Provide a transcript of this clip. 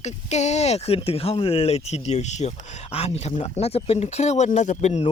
แก้คืนถึงห้องเลยทีเดียวเชียว นี่ครับเนาะ น่าจะเป็น เขาเรียกว่าน่าจะเป็นหนู